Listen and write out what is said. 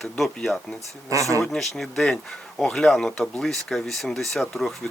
До п'ятниці. На сьогоднішній день оглянуто близько 83%